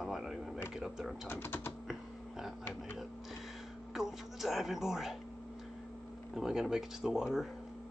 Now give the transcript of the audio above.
I might not even make it up there on time. I made it. Going for the diving board. Am I gonna make it to the water?